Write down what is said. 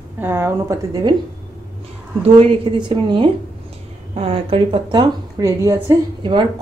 অনুপাতে দেবেন। দই রেখে দিচ্ছি আমি নিয়ে, কারি পাত্তা রেডি আছে। এবার।